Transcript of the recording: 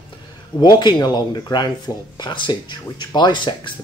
Walking along the ground floor passage, which bisects the